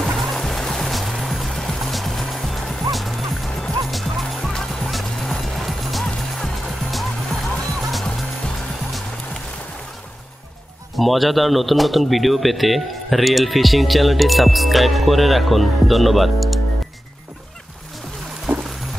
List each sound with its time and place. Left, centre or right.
0.0 s music: centre
11.0 s speech: centre
18.5 s music: right